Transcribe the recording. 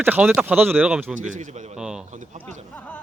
때 가운데 딱 받아주고 내려가면 좋은데. 그치, 맞아. 어. 가운데 팍 비잖아.